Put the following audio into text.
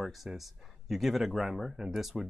Works is you give it a grammar, and this would